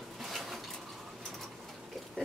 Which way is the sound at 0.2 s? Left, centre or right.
Centre.